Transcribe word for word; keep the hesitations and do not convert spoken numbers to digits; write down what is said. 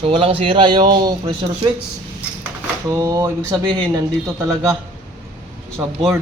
So walang sira yung pressure switch. So ibig sabihin nandito talaga sa board.